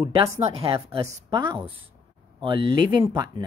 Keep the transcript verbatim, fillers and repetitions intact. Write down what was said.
Does not have a spouse or living partner.